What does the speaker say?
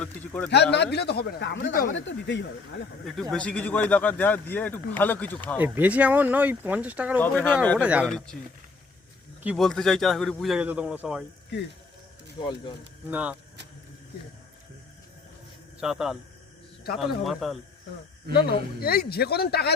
কিছু করে দেওয়া হবে। হ্যাঁ, না দিলে তো হবে না, দিতে হবে। আমাদের তো দিতেই হবে, নাহলে হবে। একটু বেশি কিছু করে দরকার দেওয়া দিয়ে একটু ভালো কিছু খাও। এই বেশি এমন নয়, ওই 50 টাকার উপরে আর তবে হ্যাঁ, আমি এখন বলে ওটা যাবে না। দিচ্ছি। কি বলতে চাইছি আশা করি বুঝে গেছো তোমরা সবাই। কি? জল জল। না, চাতাল। চাতালে হবে না। মাতাল। হ্যাঁ। না না, এই যে কদিন টাকা।